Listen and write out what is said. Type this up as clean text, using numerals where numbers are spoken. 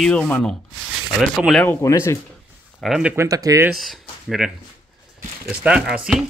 Mano. A ver cómo le hago con ese. Hagan de cuenta que es, miren, está así.